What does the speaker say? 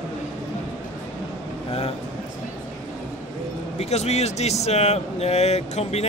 Because we use this combination.